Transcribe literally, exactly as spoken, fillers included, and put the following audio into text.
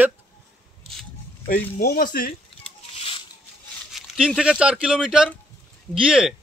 এই মৌমাছি তিন থেকে চার কিলোমিটার গিয়ে।